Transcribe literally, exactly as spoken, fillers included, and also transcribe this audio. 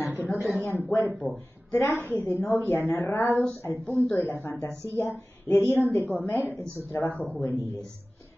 Que no tenían cuerpo, trajes de novia narrados al punto de la fantasía, le dieron de comer en sus trabajos juveniles.